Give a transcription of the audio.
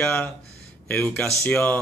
Educación.